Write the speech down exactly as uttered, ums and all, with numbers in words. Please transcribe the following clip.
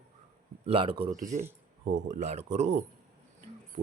लाड करू तुझे? हो हो, लाड करू.